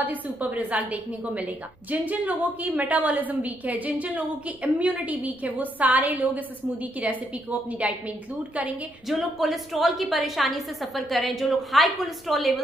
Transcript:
ही super result देखने को मिलेगा। जिन जिन लोगों की मेटाबॉलिज्म वीक है, जिन जिन लोगों की इम्यूनिटी वीक है, वो सारे लोग इस स्मूदी की रेसिपी को अपनी डाइट में इंक्लूड करेंगे। जो लोग कोलेस्ट्रॉल की परेशानी से सफर कर रहे हैं, जो लोग high cholesterol level